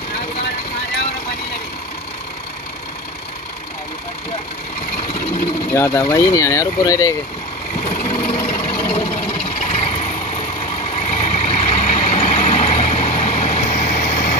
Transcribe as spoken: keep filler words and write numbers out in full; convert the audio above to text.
Ya da vai ni ane aru pura re.